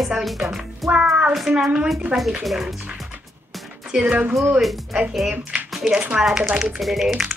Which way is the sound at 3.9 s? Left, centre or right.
Centre.